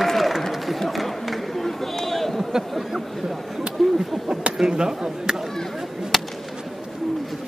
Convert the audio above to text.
Kırda.